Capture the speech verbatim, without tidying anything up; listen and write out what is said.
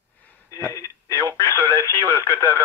Et, et en plus, la fille, ce que tu avais.